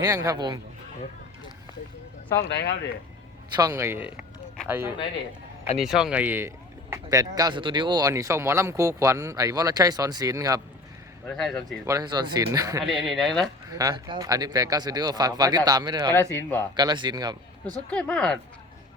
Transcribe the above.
แห้งครับผม ช่องไหนครับดิ ช่องไอ ช่องไหนนี่ อันนี้ช่องไอ89สตูดิโออันนี้ช่องหมอลำคูขวัญไอวรชัยสอนศิลป์ครับ ไม่ใช่สมศรี วรชัยสอนศิลป์ อันนี้ไหนนะ ฮะอันนี้89สตูดิโอฝากติดตามด้วยนะครับ กาฬสินธุ์บ่ กาฬสินธุ์ครับ รู้สึกเคยมา